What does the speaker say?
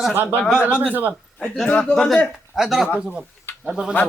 বান বান বান বান। এই ধরো। একবার।